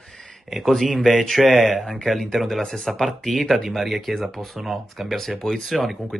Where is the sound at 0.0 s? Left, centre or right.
Centre.